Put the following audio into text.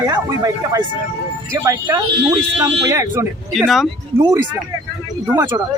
ওই বাইকটা পাইছি, যে বাইকটা নূর ইসলাম কইয়া একজনের। কি নাম? নূর ইসলাম, ধুমাছড়া।